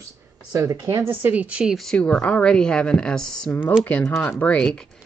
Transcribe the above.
So the Kansas City Chiefs, who were already having a smoking hot break,